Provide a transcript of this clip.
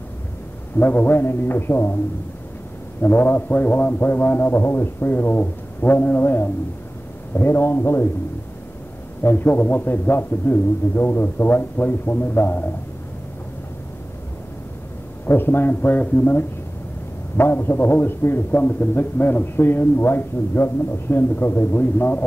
Never ran into your Son. And Lord, I pray while I'm praying right now, the Holy Spirit will run into them, a head-on collision, and show them what they've got to do to go to the right place when they die. Let's man in prayer a few minutes. The Bible said the Holy Spirit has come to convict men of sin, righteousness, and judgment, of sin because they believe not.